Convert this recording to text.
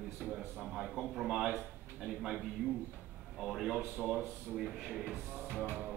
Were somehow compromised, and it might be you or your source which is.